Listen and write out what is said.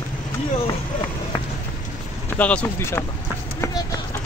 دغه څوک دي شاته.